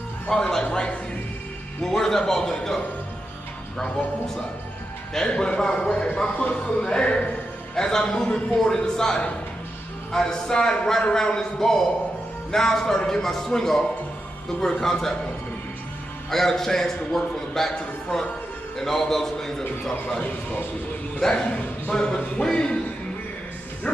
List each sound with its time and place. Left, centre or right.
0.3 s a man's voice: centre
1.8 s a man's voice: centre
5.1 s a man's voice: centre
6.4 s music: left
7.7 s a man's voice: centre
16.3 s a man's voice: centre